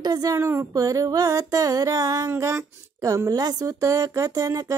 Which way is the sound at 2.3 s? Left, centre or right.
Right.